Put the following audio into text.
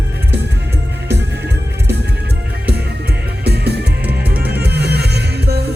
เบิ่ง